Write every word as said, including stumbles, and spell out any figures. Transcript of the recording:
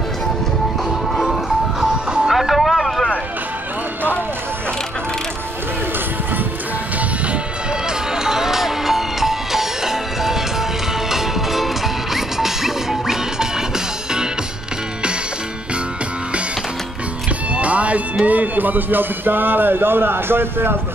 Aj, Smith, chyba coś miał być dalej. Dobra, koniec przejazdu.